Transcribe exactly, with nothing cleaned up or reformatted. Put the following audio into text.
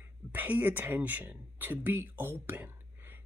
Pay attention, to be open.